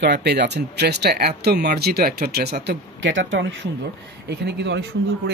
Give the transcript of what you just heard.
করা পেয়ে যাচ্ছেন। ড্রেসটা এত মার্জিত একটা ড্রেস, এত গেটআপটা অনেক সুন্দর। এখানে কিন্তু অনেক সুন্দর করে।